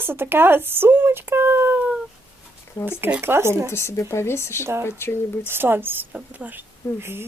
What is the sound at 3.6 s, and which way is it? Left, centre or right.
Speech, left.